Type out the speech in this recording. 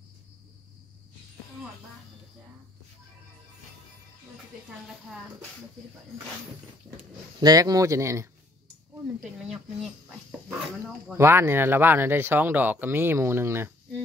หอดบ้านมันจะจ้า มันจะไปทางกระทานมันจะไปทาง ได้ยักหมูจะเนี่ยนี่ โอ้ยมันเป็นมันยอกมันแยกไป ว่านนี่นะละบ้านน่ะได้สองดอกก็มีหมู่หนึ่งนะ